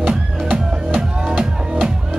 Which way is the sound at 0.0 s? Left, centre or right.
Right.